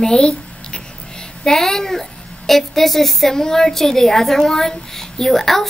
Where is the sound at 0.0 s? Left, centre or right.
Centre.